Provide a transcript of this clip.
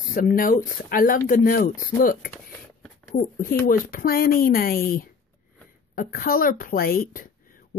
Some notes. I love the notes. Look, he was planning a color plate.